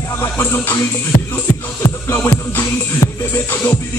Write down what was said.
I like when them greens. You Lucy low to the flow in them jeans. Hey, baby, they go.